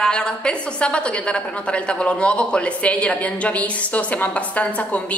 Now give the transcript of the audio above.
Allora, penso sabato di andare a prenotare il tavolo nuovo con le sedie, l'abbiamo già visto, siamo abbastanza convinti.